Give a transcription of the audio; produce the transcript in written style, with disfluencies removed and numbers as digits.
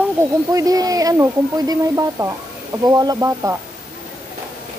Ewan ko kung pwede, ano, kung pwede may bata. O wala bata.